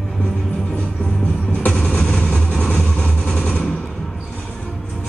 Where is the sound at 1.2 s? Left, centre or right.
Left.